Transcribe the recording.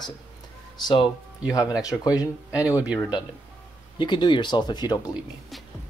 So you have an extra equation and it would be redundant. You can do it yourself if you don't believe me.